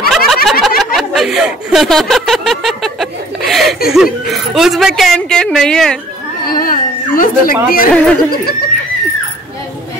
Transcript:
उसमें can can नहीं है। मस्त लगती है।